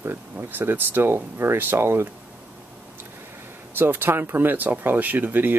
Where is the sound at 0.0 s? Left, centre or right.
Right.